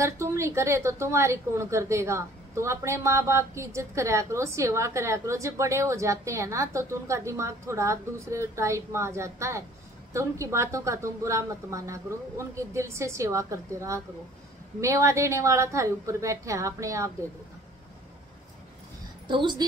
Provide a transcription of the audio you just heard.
अगर तुम नहीं करे तो तुम्हारी कौन कर देगा? तो अपने माँ बाप की इज्जत करया करो, सेवा करया करो। जब बड़े हो जाते हैं ना तो उनका दिमाग थोड़ा दूसरे टाइप में आ जाता है, तो उनकी बातों का तुम बुरा मत माना करो, उनकी दिल से सेवा करते रहा करो। मेवा देने वाला थारे ऊपर बैठे है, अपने आप दे देगा। तो उस दिन।